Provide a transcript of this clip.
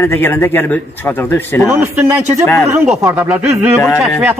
Də gələndə gəlib çıxacaqdı üstünə. Bunun üstündən keçib qırğın qoparda bilər. Düzdür? Bunun kəşfiyyatı.